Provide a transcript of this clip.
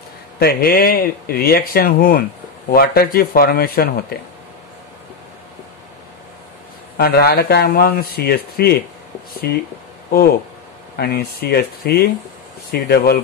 तर हे रिॲक्शन होऊन वॉटरची फॉर्मेशन होते आणि राहिलं काय मग? CH3CO आणि CH3 C double.